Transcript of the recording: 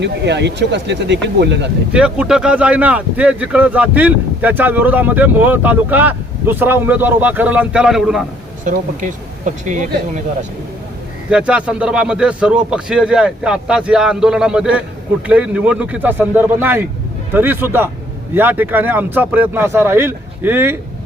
इच्छुक असल्याचं देखील बोललं जात आहे. ते कुठं का जाईना, ते जिकडं जातील त्याच्या विरोधामध्ये मोहोळ तालुका दुसरा उमेदवार उभा करेल आणि त्याला निवडून आणा. सर्व पक्षी एकच उमेदवार असेल. त्याच्या संदर्भामध्ये सर्व पक्षीय जे आहे ते आत्ताच या आंदोलनामध्ये कुठल्याही निवडणुकीचा संदर्भ नाही, तरीसुद्धा या ठिकाणी आमचा प्रयत्न असा राहील की.